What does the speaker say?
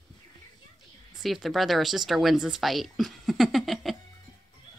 See if the brother or sister wins this fight.